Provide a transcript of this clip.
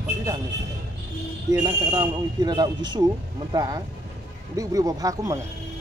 Pat ïa hangne. Te na kata ka daw nga ong ïa phi lada U Jisu mynta u dei u briew ba bha kum ma nga.